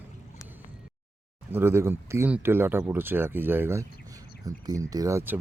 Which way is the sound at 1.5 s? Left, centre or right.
Centre.